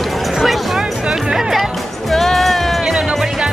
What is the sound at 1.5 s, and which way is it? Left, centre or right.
Music, centre.